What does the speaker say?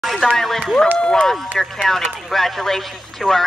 Stylen from Gloucester County. Congratulations to our